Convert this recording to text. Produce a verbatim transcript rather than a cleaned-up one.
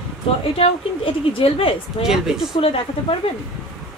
তো এটাও কিন্তু, এটা কি jail base? Gel base। একটু খুলে দেখাতে পারবেন?